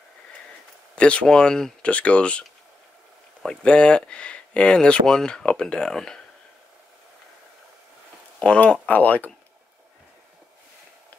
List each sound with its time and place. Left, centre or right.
0.9 s speech: centre
3.4 s speech: centre
8.4 s speech: centre